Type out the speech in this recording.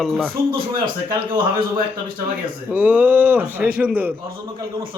সুন্দর সময় আসছে, কালকে ও হাফেজ হবো, একটা পৃষ্ঠা বাকি আছে। ও সেই সুন্দর। ওর জন্য কালকে অনুষ্ঠান।